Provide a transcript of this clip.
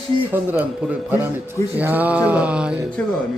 서늘한 바람이 글씨 야, 제가.